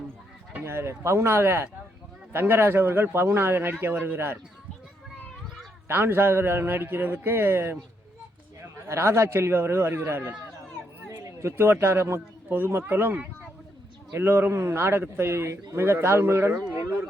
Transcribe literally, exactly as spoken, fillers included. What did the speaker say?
பவுனாக தங்கராஜ் அவர்கள் பவுனாக நடிக்க வருகிறார். டான்ஸாக நடிக்கிறதுக்கு ராதா செல்வி அவர்கள் வருகிறார்கள். சுற்று வட்டார மக் பொதுமக்களும் எல்லோரும் நாடகத்தை மிக தாழ்மையுடன்.